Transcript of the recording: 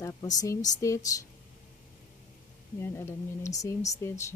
Tapos, same stitch. Yan, alam niyo na yung same stitch.